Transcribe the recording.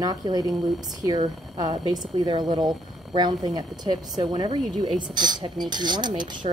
Inoculating loops here, basically they're a little round thing at the tip. So whenever you do aseptic technique, you want to make sure